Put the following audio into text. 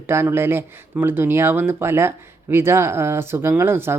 കിട്ടാനുള്ളതല്ലേ. നമ്മൾ ദുനിയാവെന്ന് പല വിധ സുഖങ്ങളും.